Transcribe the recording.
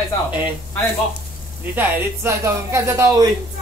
走。欸，按呢无？你等下你再走，干这佗位？